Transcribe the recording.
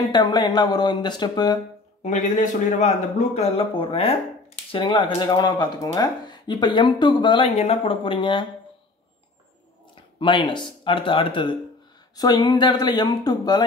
டேர்மில் என்ன வரும்? இந்த ஸ்டெப்பு உங்களுக்கு இதிலே சொல்லிடவா? அந்த ப்ளூ கலரில் போடுறேன், சரிங்களா? கொஞ்சம் கவனமாக பார்த்துக்கோங்க. இப்போ M2க்கு பதிலாக இங்கே என்ன போட போகிறீங்க? மைனஸ். அடுத்தது. ஸோ இந்த இடத்துல M2க்கு பதிலாக